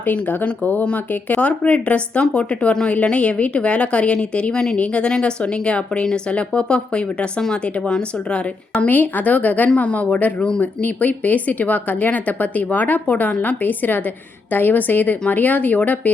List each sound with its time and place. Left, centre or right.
0.0 s a woman's voice: left